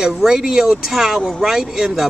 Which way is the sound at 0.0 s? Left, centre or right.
Centre.